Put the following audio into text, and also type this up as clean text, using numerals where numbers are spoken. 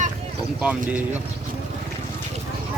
กลมกล่อมดีอยู่.